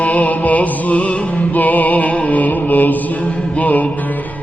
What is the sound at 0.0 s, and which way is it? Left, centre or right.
Music, left.